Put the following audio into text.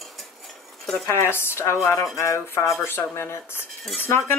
For the past, oh, I don't know, 5 or so minutes. It's not going